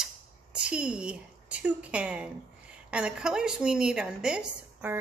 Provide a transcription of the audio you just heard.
T, toucan. And the colors we need on this are